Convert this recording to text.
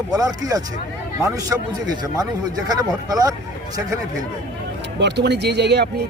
বলার কি আছে, মানুষ সব বুঝে গেছে। মানুষ যেখানে ভোট ফেলার সেখানে ফেলবে। বর্তমানে যে জায়গায় আপনি।